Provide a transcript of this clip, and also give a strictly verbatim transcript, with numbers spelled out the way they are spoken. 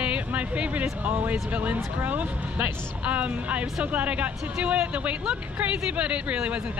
My favorite is always Villains Grove. Nice. Um, I'm so glad I got to do it. The wait looked crazy, but it really wasn't.